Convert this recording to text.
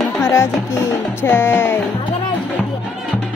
మహారాజుకి జై.